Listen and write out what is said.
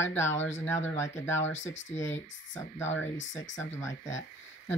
$5, and now they're like $1.68, $1.86, something like that. Now